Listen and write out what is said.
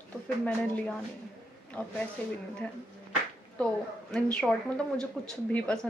तो फिर मैंने लिया नहीं और पैसे भी नहीं थे। तो इन शॉर्ट मतलब मुझे कुछ भी पसंद।